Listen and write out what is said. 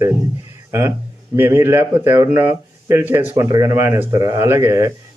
మీరు లేకపోతే ఎవరినో పెళ్లి చేసుకుంటారు కానీ మానేస్తారు. అలాగే.